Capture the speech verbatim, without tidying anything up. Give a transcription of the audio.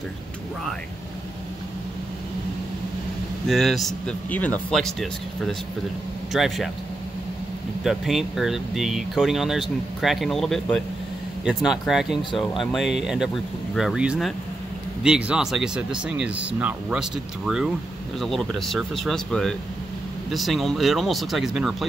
They're dry. This, the, even the flex disc for this, for the drive shaft, the paint or the coating on there is cracking a little bit, but it's not cracking, so I may end up re-, reusing that. The exhaust, like I said, this thing is not rusted through. There's a little bit of surface rust, but this thing, it almost looks like it's been replaced.